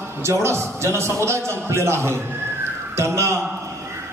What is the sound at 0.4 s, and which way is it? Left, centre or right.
A man's voice, right.